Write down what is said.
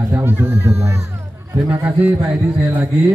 Ada unsur-unsur lain. Terima kasih Pak Edi sekali lagi.